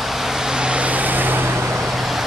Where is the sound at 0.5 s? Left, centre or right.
Centre; by 1.4 s right.